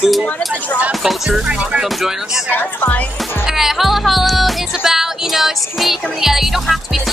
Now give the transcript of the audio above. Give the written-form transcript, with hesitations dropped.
Food, culture, come join us. That's fine. All right, Hallohallo is about, you know, it's community coming together. You don't have to be